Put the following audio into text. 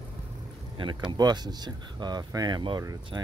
And a combustion fan motor to change.